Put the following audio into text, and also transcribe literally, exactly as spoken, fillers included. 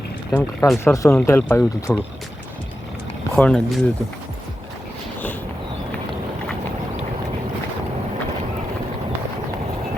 કેમ કે કાલ સરસોનું તેલ પાયું હતું થોડું, ખોળને દીધું હતું.